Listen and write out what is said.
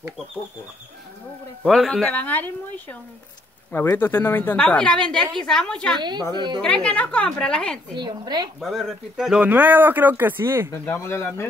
Poco a poco. Como que van a ir mucho. Abuelito, usted no va a intentar. Vamos a ir a vender quizá mucha. Sí, sí. ¿Creen que nos compra la gente? Sí, hombre. Va a haber repite. Los nuevos creo que sí. Vendámosle la miel.